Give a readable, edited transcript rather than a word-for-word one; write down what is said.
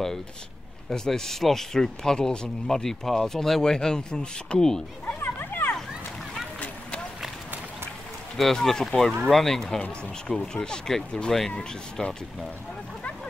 Clothes as they slosh through puddles and muddy paths on their way home from school. There's a little boy running home from school to escape the rain, which has started now.